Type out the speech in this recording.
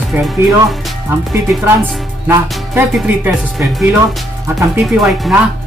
Per kilo, ang PP Trans na 33 pesos per kilo, at ang PP White na